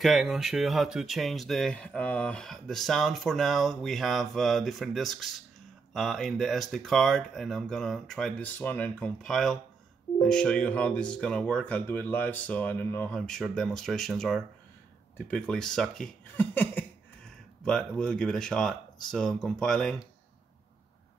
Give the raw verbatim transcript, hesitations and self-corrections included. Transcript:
Okay, I'm gonna show you how to change the, uh, the sound for now. We have uh, different discs uh, in the S D card, and I'm gonna try this one and compile and show you how this is gonna work. I'll do it live, so I don't know, I'm sure demonstrations are typically sucky, but we'll give it a shot. So I'm compiling.